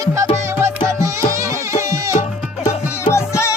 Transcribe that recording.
کبھی وسنی، کبھی وسے۔